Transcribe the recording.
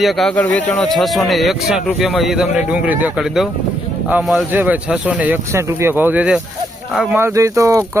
એક આગળ વેચાણો 661 રૂપિયામાં, એ તમને ડુંગળી દેખાડી દઉં. આ માલ છે ભાઈ, 661 રૂપિયા ભાવ છે. આ માલ જોઈએ તો.